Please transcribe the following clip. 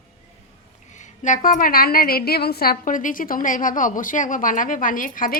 দেখো আমার রান্না রেডি এবং সার্ভ করে দিয়েছি। তোমরা এইভাবে অবশ্যই একবার বানাবে, বানিয়ে খাবে।